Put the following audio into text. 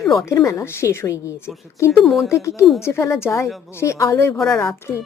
রথের মেলা শেষ হয়ে গিয়েছে, কিন্তু মন থেকে কি মুছে ফেলা যায় সেই আলোয় ভরা রাত্রি?